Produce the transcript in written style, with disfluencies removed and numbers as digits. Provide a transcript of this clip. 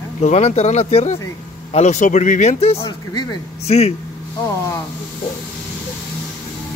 ¿Los van a enterrar en la tierra? Sí. ¿A los sobrevivientes? A los que viven. Sí. Oh.